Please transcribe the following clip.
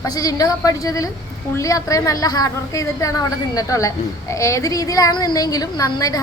പക്ഷെ ജിന്റോ കപ്പടിച്ചതിൽ പുള്ളി അത്രയും നല്ല ഹാർഡ് വർക്ക് ചെയ്തിട്ടാണ് അവിടെ നിന്നിട്ടുള്ളത്. ഏത് രീതിയിലാണ് നിന്നെങ്കിലും നന്നായിട്ട്.